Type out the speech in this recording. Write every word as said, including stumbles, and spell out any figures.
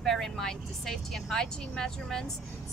Bear in mind the safety and hygiene measurements.